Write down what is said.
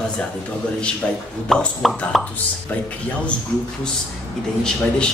Rapaziada, então agora a gente vai mudar os contatos, vai criar os grupos e daí a gente vai deixar.